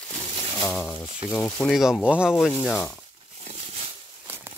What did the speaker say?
아, 지금 훈이가 뭐 하고 있냐?